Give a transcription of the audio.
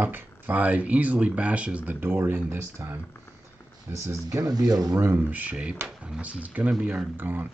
5 easily bashes the door in this time. This is going to be a room shape, and this is going to be our gaunt.